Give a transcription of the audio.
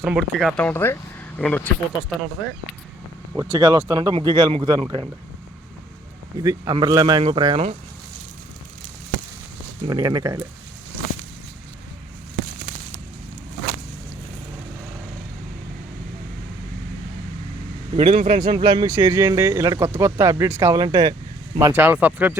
పొడికి కాస్తా ఉంటుంది. ఇక్కడ వచ్చి పూత వస్తూనే ఉంటుంది, వచ్చే కాయలు వస్తానంటే ముగ్గి కాయలు ముగ్గుతూనే ఉంటాయండి. ఇది అంబ్రెల్లా మ్యాంగో ప్రయాణం. ఇవన్నీ అన్ని కాయలే. వీడియోని ఫ్రెండ్స్ అండ్ ఫ్యామిలీకి షేర్ చేయండి. ఇలాంటి కొత్త కొత్త అప్డేట్స్ కావాలంటే మన ఛానల్ సబ్స్క్రైబ్.